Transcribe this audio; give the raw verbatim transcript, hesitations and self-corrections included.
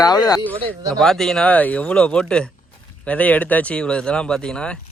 அவ்வளோதான். இங்கே பார்த்தீங்கன்னா எவ்வளோ போட்டு விதையை எடுத்தாச்சு. இவ்வளோ இதெல்லாம் பார்த்தீங்கன்னா.